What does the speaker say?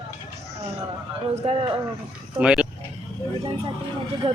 रोजगार महिला महिलांसाठी म्हणजे.